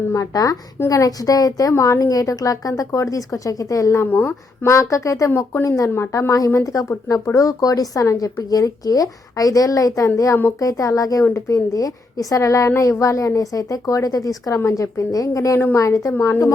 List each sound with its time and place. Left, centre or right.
0.1 s a woman's voice: left
4.0 s speech: left
4.6 s a woman's voice: left